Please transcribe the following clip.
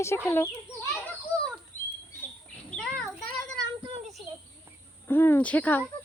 এসে খেলো। শেখাও।